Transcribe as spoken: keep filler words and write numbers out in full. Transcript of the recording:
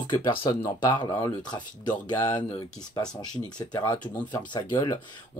Que personne n'en parle, hein, le trafic d'organes qui se passe en Chine, et cetera. Tout le monde ferme sa gueule.